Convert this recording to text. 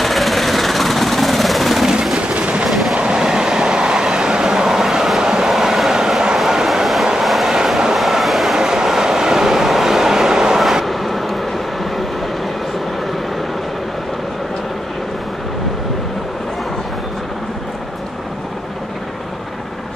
(no speech)